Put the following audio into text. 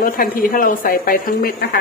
ลดทันทีถ้าเราใส่ไปทั้งเม็ดนะคะ